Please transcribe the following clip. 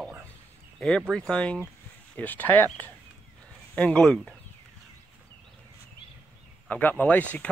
Everything is tapped and glued. I've got my lacy